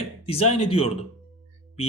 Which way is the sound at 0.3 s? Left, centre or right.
Centre.